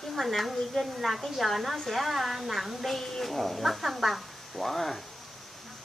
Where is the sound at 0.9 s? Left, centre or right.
Centre.